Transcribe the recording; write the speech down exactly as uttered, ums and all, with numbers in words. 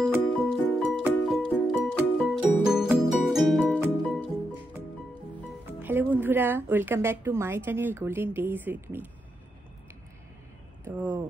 Hello বন্ধুরা, welcome back to my channel Golden Days with me. তো।